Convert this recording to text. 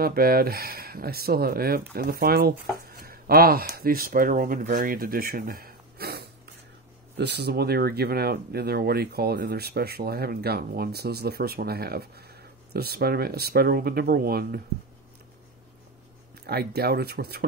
Not bad. I still have, yep. And the final, the Spider-Woman variant edition. This is the one they were giving out in their, what do you call it, in their special. I haven't gotten one, so this is the first one I have. This is Spider-Woman number 1. I doubt it's worth